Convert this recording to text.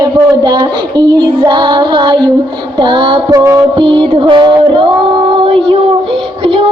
Вода із-за гаю та попід горою.